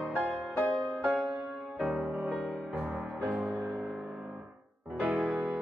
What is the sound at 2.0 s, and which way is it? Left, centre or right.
Music, centre.